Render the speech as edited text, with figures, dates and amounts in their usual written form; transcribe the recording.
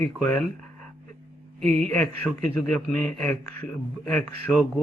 Equal এই 100কে যদি আপনি 100 গুণ।